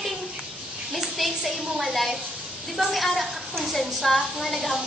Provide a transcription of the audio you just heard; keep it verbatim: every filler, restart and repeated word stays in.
Mistake sa imo nga life, di ba may ara ka konsensya nga naghambal?